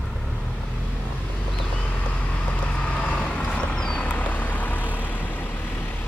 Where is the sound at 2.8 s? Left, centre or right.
Centre.